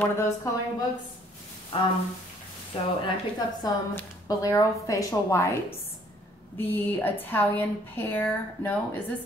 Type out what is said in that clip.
One of those coloring books. And I picked up some Bolero facial wipes. The Italian pear, no, is this